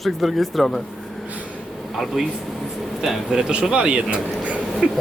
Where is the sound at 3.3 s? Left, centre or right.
Centre.